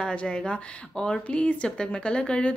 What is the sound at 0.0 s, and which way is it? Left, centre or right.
Speech, centre.